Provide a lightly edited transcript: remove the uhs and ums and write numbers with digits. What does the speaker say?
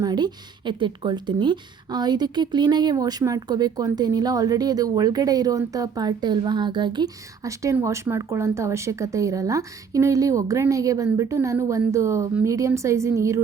ಮಾಡಿ ಎತ್ತಿಟ್ಕೊಳ್ತೀನಿ. ಇದಕ್ಕೆ ಕ್ಲೀನಾಗಿ ವಾಶ್ ಮಾಡ್ಕೋಬೇಕು ಅಂತೇನಿಲ್ಲ, ಆಲ್ರೆಡಿ ಅದು ಒಳಗಡೆ ಇರುವಂಥ ಪಾರ್ಟೇ ಅಲ್ವಾ, ಹಾಗಾಗಿ ಅಷ್ಟೇನು ವಾಶ್ ಮಾಡ್ಕೊಳ್ಳೋಂಥ ಅವಶ್ಯಕತೆ ಇರಲ್ಲ. ಇನ್ನು ಇಲ್ಲಿ ಒಗ್ಗರಣೆಗೆ ಬಂದುಬಿಟ್ಟು ನಾನು ಒಂದು ಮೀಡಿಯಮ್ ಸೈಜಿನ ಈರುಳ್ಳಿ.